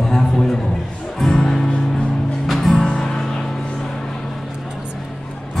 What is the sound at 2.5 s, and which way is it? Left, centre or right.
Music, centre.